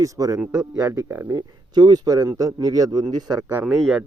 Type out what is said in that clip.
पर्यंत या ठिकाणी 24पर्यंत निर्यातबंदी सरकारने या.